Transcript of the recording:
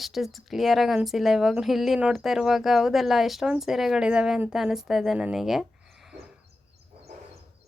ಅಷ್ಟು ಕ್ಲಿಯರಾಗಿ ಅನಿಸಿಲ್ಲ. ಇವಾಗ ಇಲ್ಲಿ ನೋಡ್ತಾ ಇರುವಾಗ ಹೌದಲ್ಲ, ಎಷ್ಟೊಂದು ಸೀರೆಗಳಿದ್ದಾವೆ ಅಂತ ಅನ್ನಿಸ್ತಾ ಇದೆ ನನಗೆ.